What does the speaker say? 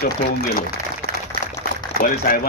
पळून गेलो. बरे साहेबांनी.